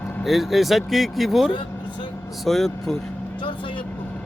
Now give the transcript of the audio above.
এই সাইড কি কিপুর? সৈয়দপুর।